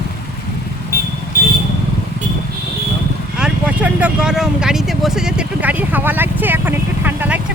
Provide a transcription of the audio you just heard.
আর প্রচণ্ড গরম, গাড়িতে বসে যেতে একটু গাড়ির হাওয়া লাগছে, এখন একটু ঠান্ডা লাগছে।